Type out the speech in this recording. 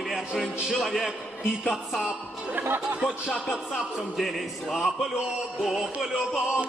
Привержен чоловік і кацап. Хоча кацап в цьому ділі й слаб. Любов, любов.